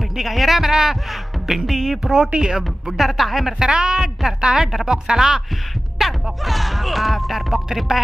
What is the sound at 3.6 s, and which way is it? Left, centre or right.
Speech, right.